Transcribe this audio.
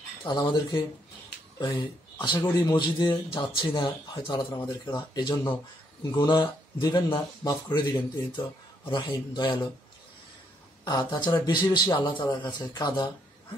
তাহলে আমাদেরকে আশা করি মসজিদে যাচ্ছি না, হয়তো আল্লাহ তাআলা আমাদেরকে এই জন্য গুনাহ দিবেন না, মাফ করে দিবেন, তিনি তো রহিম, দয়ালু। আর তাছাড়া বেশি বেশি আল্লাহ তাআলার কাছে কাঁদা।